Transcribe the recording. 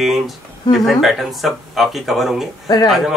Range, different pattern सब आपकी cover होंगे। आज हम।